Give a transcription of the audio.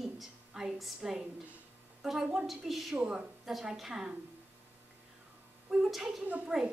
I explained, but I want to be sure that I can. We were taking a break.